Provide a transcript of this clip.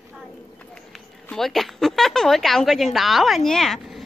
Mũi cầm, mũi cầm coi chừng đỏ quá nha.